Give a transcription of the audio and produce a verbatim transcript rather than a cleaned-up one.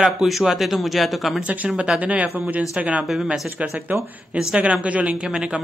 आपको इशू आते हैं तो मुझे या तो कमेंट सेक्शन में बता देना या फिर मुझे इंस्टाग्राम पे भी मैसेज कर सकते हो। इंस्टाग्राम का जो लिंक है मैंने कमेंट।